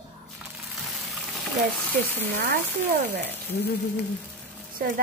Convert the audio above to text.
That's just nice a little bit. So.